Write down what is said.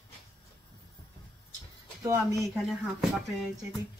তো আমি এখানে হাফ কাপের চেয়ে।